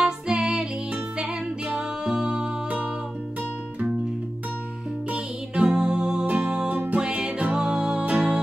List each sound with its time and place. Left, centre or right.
0.0 s music: centre
5.1 s music: centre
6.2 s music: right
7.5 s music: centre
8.0 s music: right